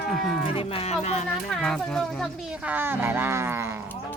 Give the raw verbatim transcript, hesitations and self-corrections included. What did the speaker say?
ไม่ได้มา ขอบคุณนะคะ คุณลุงโชคดีค่ะ บ๊ายบาย